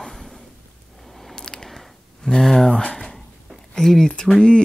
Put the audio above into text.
Now, 83.